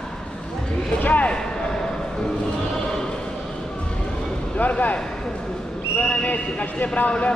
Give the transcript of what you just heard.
Включай. Дергай. Стой на месте, качни право-лево.